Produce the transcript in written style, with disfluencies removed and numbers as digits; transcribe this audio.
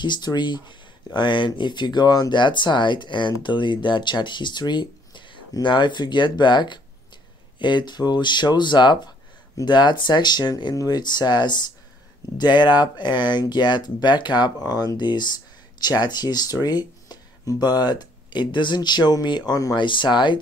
History, and if you go on that site and delete that chat history, now if you get back, it will shows up that section in which says data and get backup on this chat history, but it doesn't show me on my side.